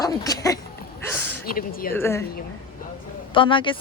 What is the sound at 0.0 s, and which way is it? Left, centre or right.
Speech, centre.